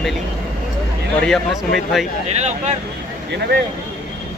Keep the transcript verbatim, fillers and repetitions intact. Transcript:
और ये अपने सुमित भाई।